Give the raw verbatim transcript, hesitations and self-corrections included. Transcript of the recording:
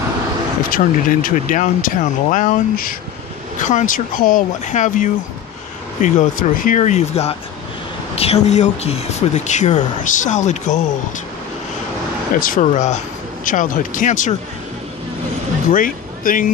They've turned it into a downtown lounge, concert hall, what have you. You go through here, you've got karaoke for the cure, solid gold. That's for uh, childhood cancer. Great thing.